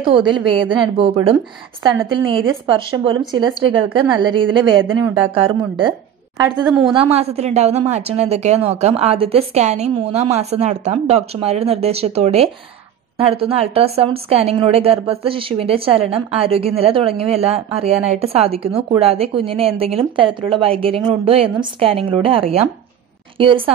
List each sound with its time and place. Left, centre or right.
0.0 s a woman's voice: centre